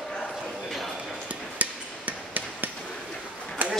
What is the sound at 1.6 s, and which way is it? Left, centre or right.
Hammer, right.